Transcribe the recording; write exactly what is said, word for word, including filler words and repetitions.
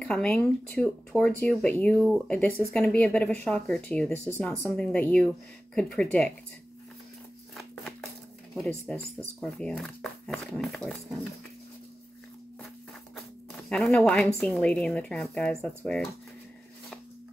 Coming to towards you, but you, this is gonna be a bit of a shocker to you. This is not something that you could predict. What is this the Scorpio has coming towards them? I don't know why I'm seeing Lady and the Tramp, guys. That's weird.